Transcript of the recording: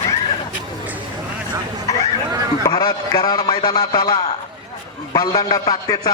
भारत कराड मैदानात आला. बलदंड ताकदीचा.